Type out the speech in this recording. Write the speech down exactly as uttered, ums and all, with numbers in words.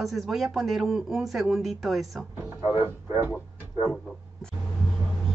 Entonces voy a poner un, un segundito eso. A ver, veamos, veámoslo.